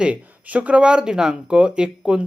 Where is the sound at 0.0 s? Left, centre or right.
Right.